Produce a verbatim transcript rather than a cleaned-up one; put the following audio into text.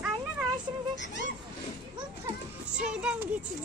Anne, ben şimdi bu şeyden geçeceğim.